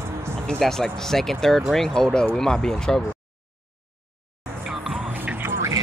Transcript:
I think that's like the second, third ring. Hold up, we might be in trouble.